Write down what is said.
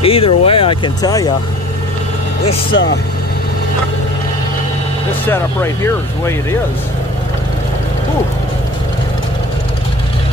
Either way, I can tell you, this setup right here is the way it is. Whew.